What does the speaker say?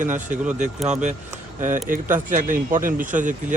কিনা সেগুলো দেখতে হবে। এটা হচ্ছে একটা ইম্পর্টেন্ট বিষয় যে ক্লিয়ার।